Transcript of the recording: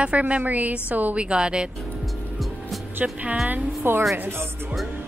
For memory, so we got it. Japan Forest.